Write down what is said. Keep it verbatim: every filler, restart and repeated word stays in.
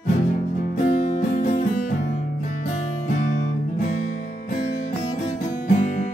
(no speech)